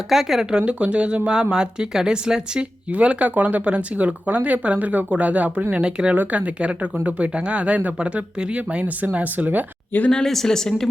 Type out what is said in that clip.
அக்கா கேரக்டர் வந்து கொஞ்சம் கொஞ்சமாக மாற்றி கடைசியில் இவளுக்கா குழந்தை பிறந்துச்சு, இவளுக்கு குழந்தைய பிறந்திருக்க கூடாது அப்படின்னு நினைக்கிற அளவுக்கு அந்த கேரக்டர் கொண்டு போயிட்டாங்க. அதான் இந்த படத்தில் பெரிய மைனஸ்ன்னு நான் சொல்லுவேன். இதனாலே சில.